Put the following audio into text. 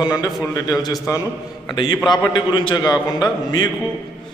ఉండండి, full details ఇస్తాను. అంటే ఈ ప్రాపర్టీ గురించే కాకుండా మీకు